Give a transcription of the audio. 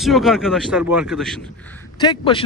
Yok arkadaşlar bu arkadaşın. Tek başına.